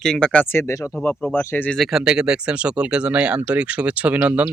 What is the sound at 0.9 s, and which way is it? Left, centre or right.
Speech, left.